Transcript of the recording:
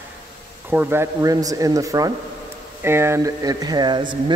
Corvette rims in the front, and it has